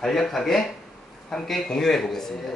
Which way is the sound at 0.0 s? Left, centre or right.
Centre.